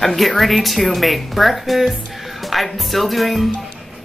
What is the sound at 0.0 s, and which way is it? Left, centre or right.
Speech, centre.